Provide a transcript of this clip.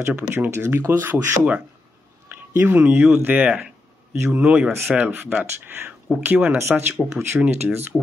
Opportunities, because for sure even you there, you know yourself that ukiwa na such opportunities.